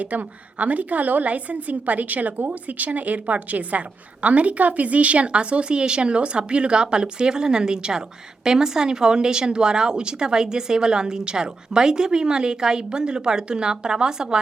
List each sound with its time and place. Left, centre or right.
0.0 s a woman's voice: right; by 14.3 s centre